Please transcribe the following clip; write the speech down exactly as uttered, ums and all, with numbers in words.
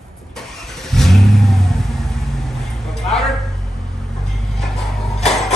A little louder.